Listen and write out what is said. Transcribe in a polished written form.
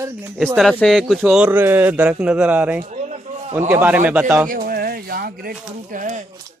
इस तरह से कुछ और दरख्त नज़र आ रहे हैं, उनके बारे में बताओ। लगे हुए हैं, यहाँ ग्रेप फ्रूट है।